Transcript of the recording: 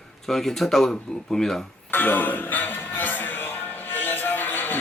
저는 괜찮다고 봅니다. 네.